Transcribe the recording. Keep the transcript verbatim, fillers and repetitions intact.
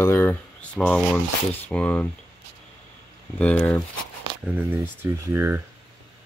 Other small ones, this one there, and then these two here.